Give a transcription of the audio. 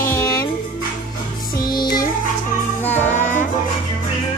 Can see the.